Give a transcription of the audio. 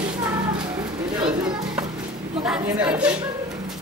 Ini lho, Cuk. Ngene lho.